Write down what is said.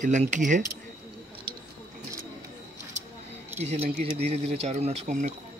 ये लंकी है, इसी लंकी से धीरे धीरे चारों नट्स को हमने।